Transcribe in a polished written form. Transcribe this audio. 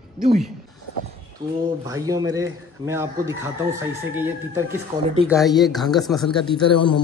तो भाइयों मेरे, मैं आपको दिखाता हूँ सही से कि ये तीतर किस क्वालिटी का है। ये घांगस नस्ल का तीतर है और।